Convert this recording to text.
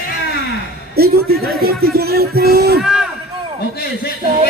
Iku ditanggap digo opo? Oke, sik.